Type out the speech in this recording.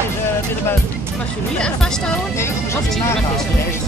Mag je hem hier aan vasthouden? Of mag je zelf.